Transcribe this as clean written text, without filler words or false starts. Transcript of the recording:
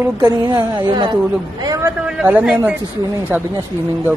Tulog kanina, ayaw matulog. Ayaw matulog. Alam niya magsiswimming, sabi niya swimming daw.